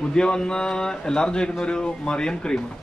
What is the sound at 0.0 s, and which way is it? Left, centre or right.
A man's voice, left.